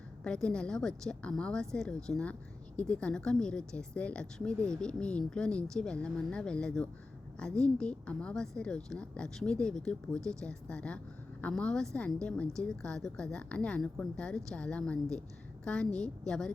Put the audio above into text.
ప్రతి నెల వచ్చే అమావాస్య రోజున ఇది కనుక మీరు చేస్తే లక్ష్మీదేవి మీ ఇంట్లో నుంచి వెళ్ళమన్నా వెళ్ళదు. అదేంటి అమావాస్య రోజున లక్ష్మీదేవికి పూజ చేస్తారా? అమావాస్య అంటే మంచిది కాదు కదా అని అనుకుంటారు చాలామంది. కానీ ఎవరికి.